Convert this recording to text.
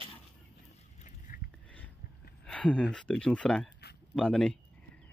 ស្ទូចក្នុងស្រះបានតែនេះ។